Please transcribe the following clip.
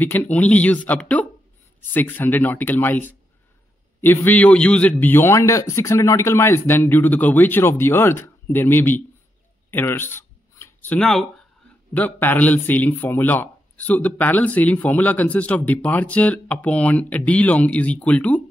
We can only use up to 600 nautical miles. If we use it beyond 600 nautical miles, then due to the curvature of the earth, there may be errors. So now the parallel sailing formula. So the parallel sailing formula consists of departure upon D long is equal to